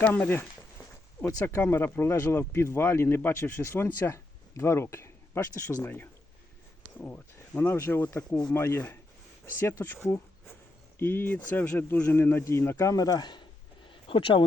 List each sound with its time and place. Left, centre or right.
0.0 s speech: left
1.5 s speech: left
10.9 s speech: left
13.8 s a sound: left